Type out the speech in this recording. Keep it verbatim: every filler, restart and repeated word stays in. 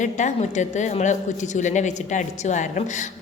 ഇട്ട മുറ്റത്ത് നമ്മൾ കുറ്റിച്ചൂലനെ വെച്ചിട്ട് അടിച്ചു വാരണം.